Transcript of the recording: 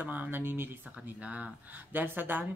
Mga namimili sa kanila. Dahil sa dami.